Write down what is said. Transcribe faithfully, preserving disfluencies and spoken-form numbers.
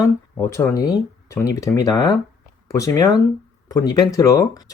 오천 원이 적립이 됩니다. 보시면 본 이벤트로.